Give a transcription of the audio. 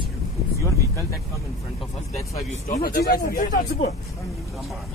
It's your vehicle that come in front of us. That's why we stop. Otherwise, we are.